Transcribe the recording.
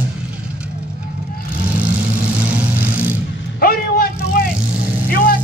Who do you want to win? You want